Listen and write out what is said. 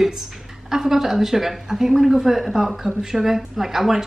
I forgot to add the sugar. I think I'm gonna go for about a cup of sugar. Like, I want it to